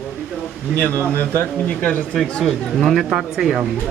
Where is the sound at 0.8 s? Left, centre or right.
Left.